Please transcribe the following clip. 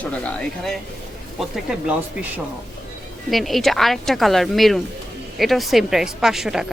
টাকা। এখানে প্রত্যেকটা ব্লাউজ পিস সহ। দেন এইটা আরেকটা কালার মেরুন, এটাও সেম প্রাইস 500 টাকা।